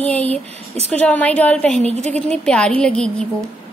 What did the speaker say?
है ये। इसको जब हमारी डॉल पहनेगी तो कितनी प्यारी लगेगी वो।